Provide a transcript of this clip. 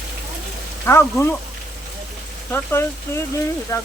હા, ઘણું તો 30 મિનિટ.